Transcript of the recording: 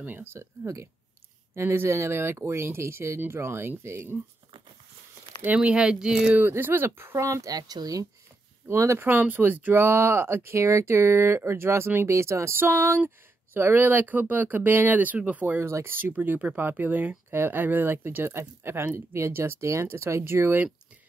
Something else. Okay. And this is another like orientation drawing thing. Then we had to do, this was a prompt actually. One of the prompts was draw a character or draw something based on a song. So I really like Copacabana. This was before it was like super duper popular. I really like I found it via Just Dance, so I drew it.